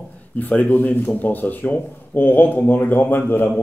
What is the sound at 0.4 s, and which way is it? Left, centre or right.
Speech, left.